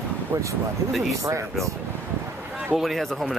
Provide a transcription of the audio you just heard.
Which one? He lives The in France. Eastern building. Well, when he has a home in